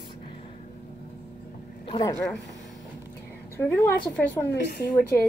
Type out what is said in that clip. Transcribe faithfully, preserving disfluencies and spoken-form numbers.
Whatever. So we're gonna watch the first one we see, which is.